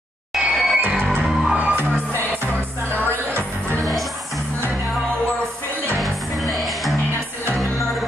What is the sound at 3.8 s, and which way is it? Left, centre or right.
Music, centre.